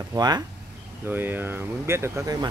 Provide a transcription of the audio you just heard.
Hóa, rồi muốn biết được các cái mặt.